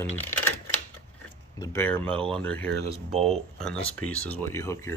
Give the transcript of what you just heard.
And the bare metal under here, this bolt and this piece is what you hook your